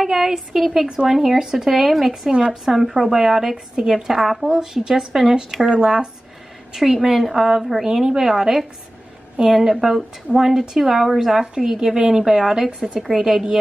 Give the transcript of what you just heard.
Hi guys, Skinny Pigs 1 here. So today I'm mixing up some probiotics to give to Apple. She just finished her last treatment of her antibiotics, and about 1 to 2 hours after you give antibiotics, it's a great idea